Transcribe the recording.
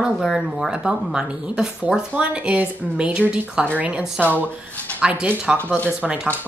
To learn more about money. The fourth one is major decluttering. And so I did talk about this when I talked